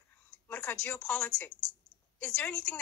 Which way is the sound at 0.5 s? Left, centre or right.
Left.